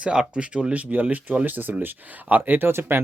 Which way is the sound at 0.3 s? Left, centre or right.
Right.